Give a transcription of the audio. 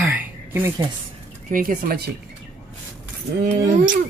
All right, give me a kiss. Give me a kiss on my cheek.